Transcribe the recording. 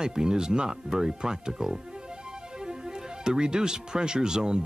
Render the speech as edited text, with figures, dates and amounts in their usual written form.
Piping is not very practical. The reduced pressure zone.